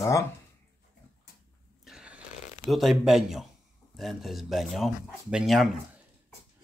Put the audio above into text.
Tutaj Benio. Ten to jest Benio. Beniamin.